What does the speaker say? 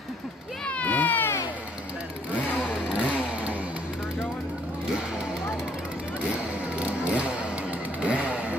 Yay! Not going?